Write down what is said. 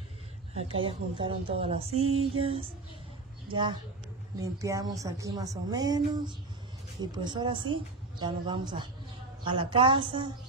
Acá ya juntaron todas las sillas. Ya limpiamos aquí más o menos. Y pues ahora sí, ya nos vamos a la casa.